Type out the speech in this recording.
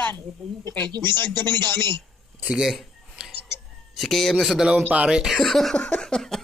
Wizard kami ni Gami. Sige. Si KM na sa dalawang pare.